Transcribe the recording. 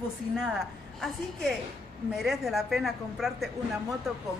Si nada. Así que merece la pena comprarte una moto con